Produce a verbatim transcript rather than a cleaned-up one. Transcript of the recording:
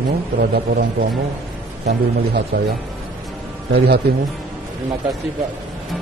Terhadap orang tuamu sambil melihat saya dari hatimu. Terima kasih, Pak.